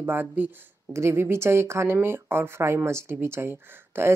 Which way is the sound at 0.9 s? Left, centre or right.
Right.